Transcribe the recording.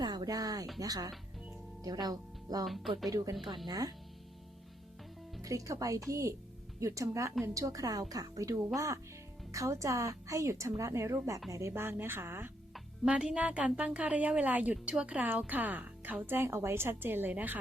ราวได้นะคะ เดี๋ยวเราลองกดไปดูกันก่อนนะ คลิกเข้าไปที่หยุดชำระเงินชั่วคราวค่ะ ไปดูว่าเขาจะให้หยุดชำระในรูปแบบไหนได้บ้างนะคะ มาที่หน้าการตั้งค่าระยะเวลาหยุดชั่วคราวค่ะ เขาแจ้งเอาไว้ชัดเจนเลยนะคะ